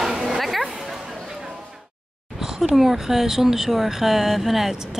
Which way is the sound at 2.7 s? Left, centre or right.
Centre.